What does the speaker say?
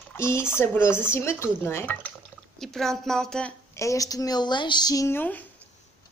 E saboroso acima de tudo, não é? E pronto, malta, é este o meu lanchinho.